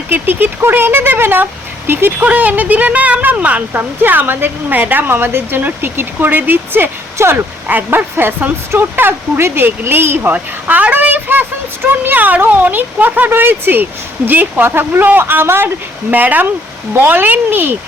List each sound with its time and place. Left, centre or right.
0.1 s speech: right
2.1 s speech: right
10.3 s speech: right